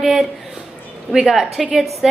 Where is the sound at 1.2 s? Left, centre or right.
Centre.